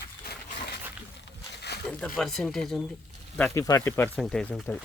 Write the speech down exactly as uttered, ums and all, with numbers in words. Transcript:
ఎంత పర్సెంటేజ్ ఉంది? Thirty forty percentage ఉంటుంది.